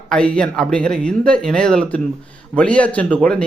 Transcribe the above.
IN அப்படிங்கிற இந்த இணையதளத்தின் வழியாக சென்று கூட.